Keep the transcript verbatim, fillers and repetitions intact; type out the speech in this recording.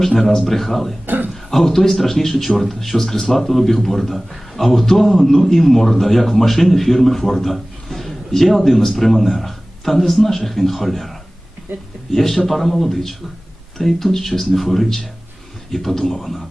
Не раз брехали. А отой страшніше чорта, що з крислатого бігборда, а у того ну і морда, як в машини фірми Форда. Є один ось при манерах, та не з наших він холера. Є ще пара молодичок, та й тут щось не фориче. І подумала вона.